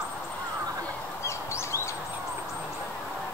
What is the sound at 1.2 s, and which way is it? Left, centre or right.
Bird, left.